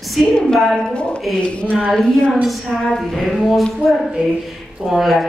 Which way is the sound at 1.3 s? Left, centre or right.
Left.